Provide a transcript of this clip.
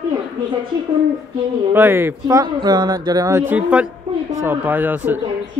27分。瑞芳29227分，少8小时。